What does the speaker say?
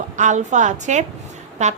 Alpha আছে। তারপর।